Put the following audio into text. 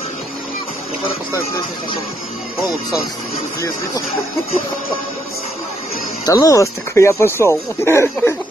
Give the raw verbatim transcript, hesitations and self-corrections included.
Ну, зараз поставив лестницу, щоб голуб сам зліз. Да ну вас такой, я пошел.